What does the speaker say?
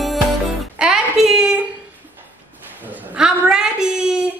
MP, I'm ready.